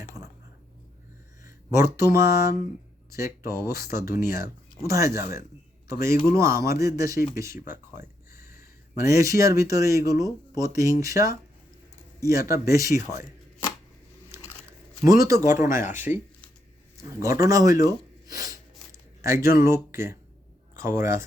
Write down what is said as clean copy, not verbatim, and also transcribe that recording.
এখন আপনারা বর্তমান যে একটা অবস্থা দুনিয়ার, কোথায় যাবেন? তবে এগুলো আমাদের দেশেই বেশিরভাগ হয়, মানে এশিয়ার ভিতরে এগুলো প্রতিহিংসা ইয়াটা বেশি হয়। মূলত ঘটনায় আসি। ঘটনা হইল, একজন লোককে খবরে আছে।